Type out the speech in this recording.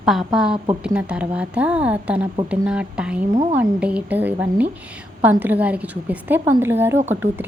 పాప పుట్టిన తర్వాత తన పుట్టిన time and date ఇవన్నీ పంతులు గారికి చూపిస్తే పంతులు గారు ఒక 2-3.